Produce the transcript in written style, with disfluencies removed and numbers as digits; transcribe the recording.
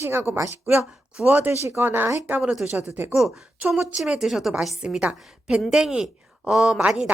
싱하고 맛있고요. 구워 드시거나 횟감으로 드셔도 되고 초무침에 드셔도 맛있습니다. 밴댕이 많이.